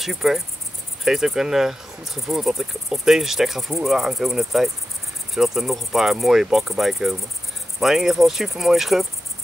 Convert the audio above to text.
Super. Geeft ook een goed gevoel dat ik op deze stek ga voeren aankomende tijd. Zodat er nog een paar mooie bakken bij komen. Maar in ieder geval super mooie schub.